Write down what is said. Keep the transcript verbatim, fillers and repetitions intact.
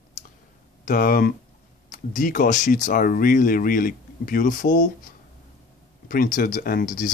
The um, decal sheets are really, really beautiful, printed and designed.